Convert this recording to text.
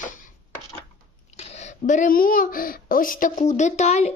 Беремо ось таку деталь.